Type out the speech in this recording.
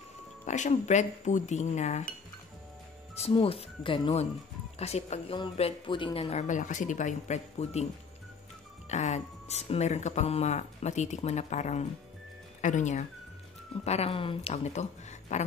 Parang siyang bread pudding na smooth, ganun. Kasi pag yung bread pudding na normal, kasi di ba yung bread pudding, meron ka pang matitikman na parang, ano niya, parang, tawag nito, parang